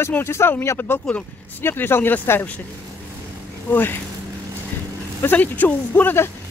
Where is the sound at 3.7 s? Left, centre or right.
Left.